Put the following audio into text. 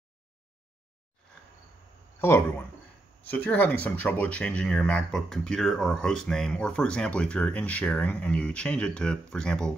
Hello everyone. So if you're having some trouble changing your MacBook computer or host name, or for example, if you're in sharing and you change it to, for example,